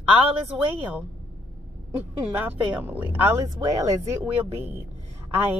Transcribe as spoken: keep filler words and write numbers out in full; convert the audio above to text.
All is well, my family. All is well as it will be. I